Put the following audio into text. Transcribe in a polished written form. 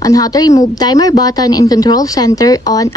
On how to remove timer button in Control Center on